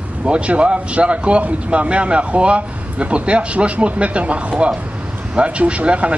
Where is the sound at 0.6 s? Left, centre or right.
Right.